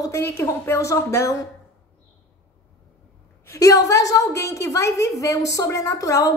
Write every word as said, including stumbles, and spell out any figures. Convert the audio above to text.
Teria que romper o Jordão. E eu vejo alguém que vai viver um sobrenatural.